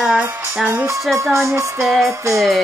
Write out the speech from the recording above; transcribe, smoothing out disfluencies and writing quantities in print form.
Tam jeszcze to niestety.